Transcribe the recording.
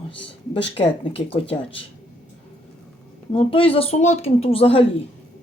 Ось, бешкетники котячі. Ну, той за солодким, то взагалі.